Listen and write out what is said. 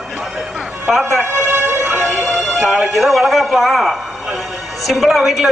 பார்த்தேன். நாளைக்கு ஏதோ வளகாப்பான், சிம்பிளா வீட்டுல.